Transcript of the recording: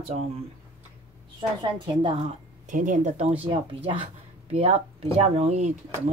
种酸酸甜的哈，甜甜的东西要比较容易怎么。